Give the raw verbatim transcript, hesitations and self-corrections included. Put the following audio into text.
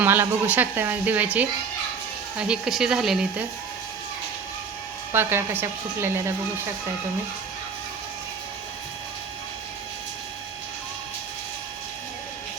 मला बघू शकताय माझ्या दिव्याची ही कशी झालेली इथं पाकळ्या कशा फुटलेल्या त्या बघू शकताय तुम्ही.